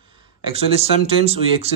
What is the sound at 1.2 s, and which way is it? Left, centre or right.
Speech, centre.